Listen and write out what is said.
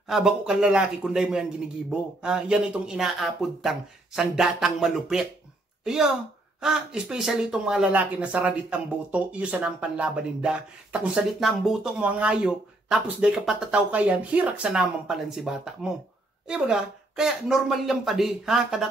Ha, bako kang lalaki kung dai mo yan ginigibo. Ha, yan itong inaapod tang sandatang malupit. Iyo, ha, especially itong mga lalaki na saradit ang buto, iyo sana ang panlaban ninda. Ta kung sadit na ang buto mo ang hayop, tapos dai ka patataw kayan, hirak sana man palan si bata mo. Iyo baga, kaya normal yan, padi, ha, kada